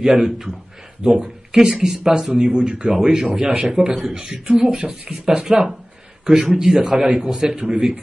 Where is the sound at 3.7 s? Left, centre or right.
Right.